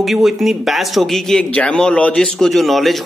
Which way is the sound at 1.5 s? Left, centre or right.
Left.